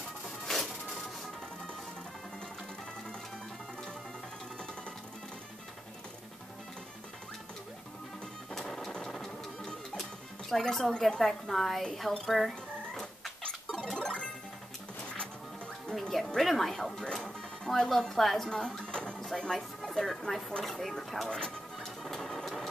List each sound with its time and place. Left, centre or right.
0.5 s music: centre
8.5 s music: centre
10.5 s speech: centre
12.3 s frog: centre
13.7 s music: centre
15.9 s music: centre
16.3 s speech: centre
16.9 s speech: centre
18.5 s a sound: centre
19.3 s speech: centre
21.3 s speech: left
21.7 s music: centre